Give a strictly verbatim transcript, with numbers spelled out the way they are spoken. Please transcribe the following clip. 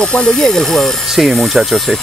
Cuando llegue el jugador. Sí, muchachos.